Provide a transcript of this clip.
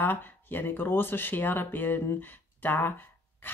Hier eine große Schere bilden, da